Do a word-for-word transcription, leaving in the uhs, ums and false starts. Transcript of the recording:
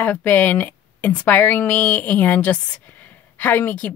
Have been inspiring me and just having me keep